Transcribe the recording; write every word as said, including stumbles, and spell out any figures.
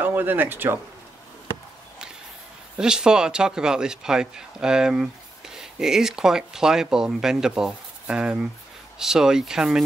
On with the next job. I just thought I'd talk about this pipe. Um, it is quite pliable and bendable, um, so you can